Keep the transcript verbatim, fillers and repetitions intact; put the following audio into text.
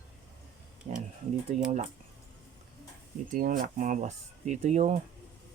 Yan, dito yung lock. Dito yung lock, mga boss. Dito yung